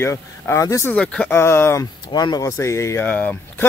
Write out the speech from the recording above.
This is a what am I gonna say, a